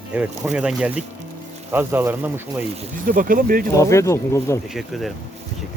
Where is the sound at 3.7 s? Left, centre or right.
Centre.